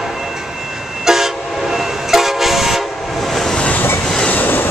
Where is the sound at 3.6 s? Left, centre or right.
Left.